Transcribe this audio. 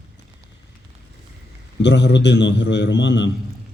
Дорога родина героя Романа.